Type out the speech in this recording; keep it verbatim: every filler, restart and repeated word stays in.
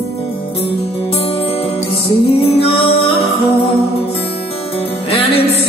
Seeing all our faults, and it's.